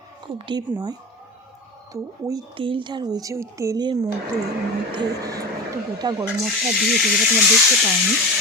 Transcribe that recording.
খুব ডিপ নয়। তো ওই তেলটা রয়েছে, ওই তেলের মধ্যে একটু গোটা গরম মশলা দিয়েছি, যেটা তোমরা দেখতে পাওনি।